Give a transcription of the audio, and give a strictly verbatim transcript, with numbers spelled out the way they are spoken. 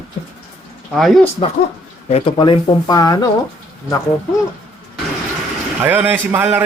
Ayos, nako. Ito pala yung pompano, oh. Nako po. Ayun, ayun si Mahal na.